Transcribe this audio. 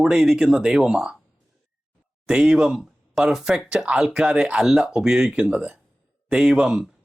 കൂടെ ഇരിക്കുന്ന ദൈവമാ. ദൈവം പെർഫെക്റ്റ് ആൾക്കാരെ അല്ല ഉപയോഗിക്കുന്നത്. ദൈവം.